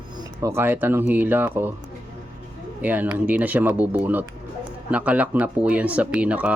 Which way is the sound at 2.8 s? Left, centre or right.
Centre.